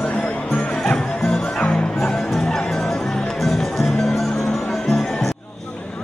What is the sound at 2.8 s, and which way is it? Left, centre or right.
Music, centre.